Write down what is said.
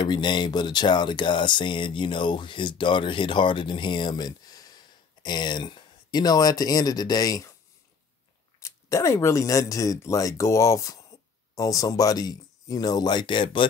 Every name but a child of God, saying, you know, his daughter hit harder than him. And, you know, at the end of the day, that ain't really nothing to like go off on somebody, you know, like that. But